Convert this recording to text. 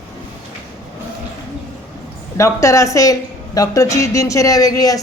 Doctor असेल, डॉक्टरची दिनचर्या वेगळी असते.